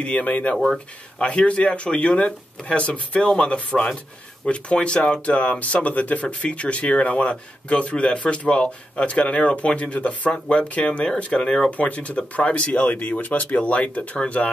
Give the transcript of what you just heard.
CDMA network. Here's the actual unit. It has some film on the front, which points out some of the different features here, and I want to go through that. First of all, it's got an arrow pointing to the front webcam there. It's got an arrow pointing to the privacy LED, which must be a light that turns on.